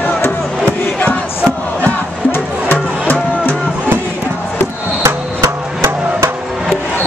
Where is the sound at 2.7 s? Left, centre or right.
Left.